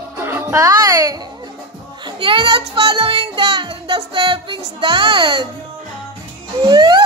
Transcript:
Hi! You're not following the steppings, Dad.